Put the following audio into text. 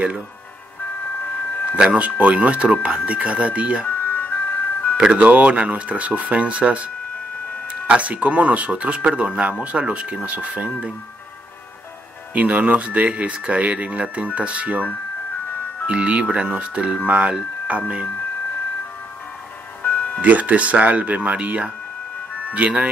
Cielo. Danos hoy nuestro pan de cada día. Perdona nuestras ofensas, así como nosotros perdonamos a los que nos ofenden. Y no nos dejes caer en la tentación, y líbranos del mal. Amén. Dios te salve María, llena